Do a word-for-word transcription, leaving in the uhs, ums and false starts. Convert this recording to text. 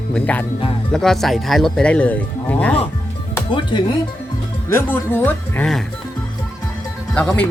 เหมือนกัน ได้ แล้วก็ใส่ท้ายรถไปได้เลย อ๋อ ง่าย พูดถึงเรื่องบลูทูธ ๆอ่า เราก็มี